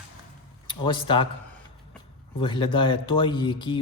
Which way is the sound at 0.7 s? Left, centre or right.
Centre.